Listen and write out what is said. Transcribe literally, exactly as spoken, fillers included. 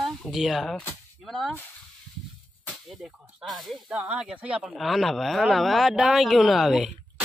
जी हाँ। ये ना ये देखो उस्ताद दा आ गया सही अपन। आना भाई आना भाई, डा क्यों ना आवे।